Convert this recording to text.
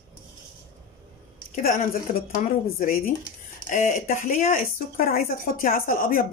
كده أنا نزلت بالتمر وبالزبادي. التحلية السكر، عايزه تحطي عسل أبيض.